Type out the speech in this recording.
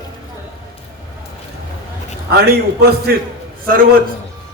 आणि उपस्थित सर्वच.